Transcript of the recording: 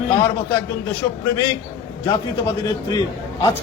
তার মতো একজন দেশপ্রেমিক জাতীয়তাবাদী নেত্রী আজ।